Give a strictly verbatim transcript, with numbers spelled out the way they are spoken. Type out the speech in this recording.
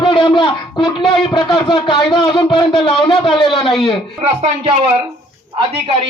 डॅमला कुठल्याही प्रकारचा कायदा अजूनपर्यंत लावण्यात आलेला नाहीये. ग्रस्तांच्यावर अधिकारी.